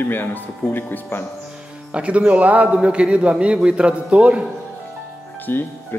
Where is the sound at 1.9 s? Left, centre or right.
Centre.